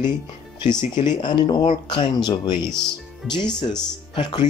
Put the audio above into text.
Physically, and in all kinds of ways. Jesus had created.